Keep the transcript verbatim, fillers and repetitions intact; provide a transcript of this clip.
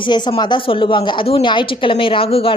விசேஷமாக தான் சொல்லுவாங்க. அதுவும் ஞாயிற்றுக்கிழமை ராகு காலம்.